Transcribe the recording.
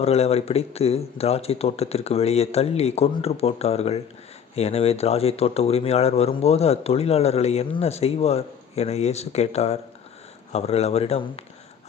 அவர்கள் அவரை பிடித்து திராட்சை தோட்டத்திற்கு வெளியே தள்ளி கொன்று போட்டார்கள். எனவே திராட்சை தோட்ட உரிமையாளர் வரும்போது அத்தொழிலாளர்களை என்ன செய்வார் என இயேசு கேட்டார். அவர்கள் அவரிடம்,